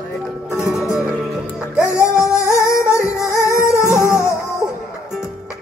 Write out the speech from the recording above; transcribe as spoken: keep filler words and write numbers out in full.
Que lleva de marinero.